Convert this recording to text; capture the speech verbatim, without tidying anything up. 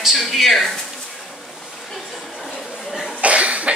To hear.